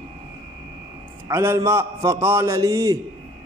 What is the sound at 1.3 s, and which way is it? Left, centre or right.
A man's voice, centre.